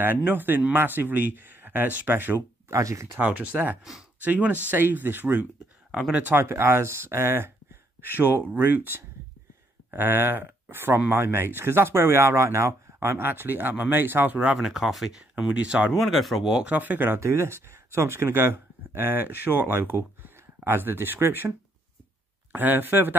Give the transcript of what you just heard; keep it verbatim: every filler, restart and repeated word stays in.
Nothing massively uh, special, as you can tell just there. So you want to save this route. I'm going to type it as uh, short route uh, from my mates, because that's where we are right now. I'm actually at my mate's house. We're having a coffee and we decide we want to go for a walk, so I figured I'd do this. So I'm just going to go uh, short local as the description. Uh, further down.